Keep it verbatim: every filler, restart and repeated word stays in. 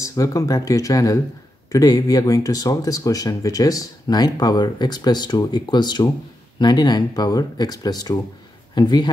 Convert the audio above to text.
Welcome back to your channel. Today we are going to solve this question, which is nine power x plus two equals to ninety-nine power x plus two, and we have